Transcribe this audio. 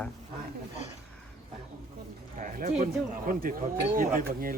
แล้วคนที่เขาใจผิดไปบางไง